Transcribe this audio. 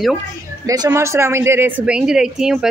Deixa eu mostrar o endereço bem direitinho, pessoal.